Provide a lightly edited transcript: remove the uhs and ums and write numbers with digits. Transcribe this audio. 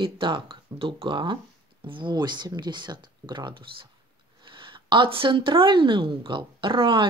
Итак, дуга 80 градусов. А центральный угол равен.